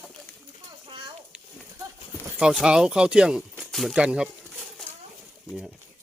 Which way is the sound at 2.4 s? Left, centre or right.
Centre.